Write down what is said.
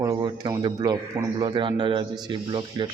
পরবর্তী আমাদের ব্লক, কোন ব্লকের আন্ডারে আছে সেই ব্লক সিলেক্ট।